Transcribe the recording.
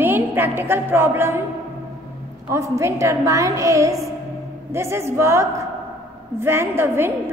Main practical problem of wind turbine is this is work when the wind.